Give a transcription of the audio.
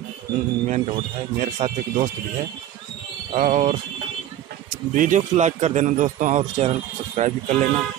Main road है। मेरे साथ एक दोस्त भी है। और वीडियो को लाइक कर देना दोस्तों और चैनल को सब्सक्राइब भी कर लेना।